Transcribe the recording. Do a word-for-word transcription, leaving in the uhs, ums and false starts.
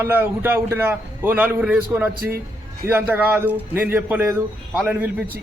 మళ్ళీ హుటా హుటిన ఓ నలుగురిని వేసుకొని వచ్చి ఇదంతా కాదు, నేను చెప్పలేదు, వాళ్ళని పిలిపించి.